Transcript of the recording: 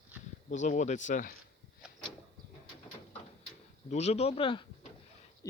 Бо заводиться дуже добре.